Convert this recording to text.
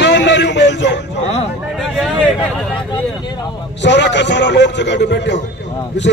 ईमानदारी बोल जो सारा का सारा लोग जगह बैठे।